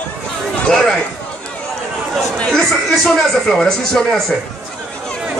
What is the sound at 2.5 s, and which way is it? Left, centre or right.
Speech, centre.